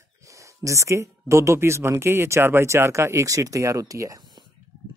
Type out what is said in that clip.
जिसके दो दो पीस बन के ये 4x4 का एक शीट तैयार होती है।